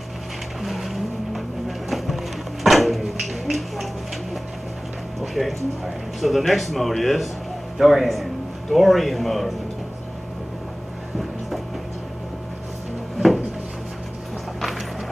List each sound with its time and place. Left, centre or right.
0.6 s boat: centre
1.9 s music: centre
5.2 s a man's voice: centre